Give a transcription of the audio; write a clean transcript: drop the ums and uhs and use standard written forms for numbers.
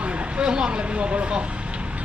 Weh, huang leh benua bolo kau.